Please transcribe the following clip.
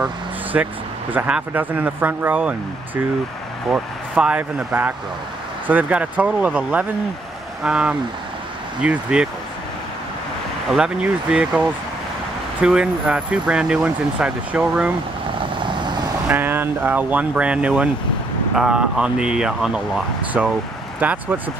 6. There's a half a dozen in the front row and 2, 4, 5 in the back row. So they've got a total of 11 used vehicles. 11 used vehicles, two brand new ones inside the showroom, and one brand new one on the lot. So that's what